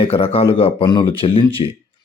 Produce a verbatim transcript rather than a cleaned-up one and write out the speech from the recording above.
అనేక రకాలుగా పన్నులు చెల్లించి.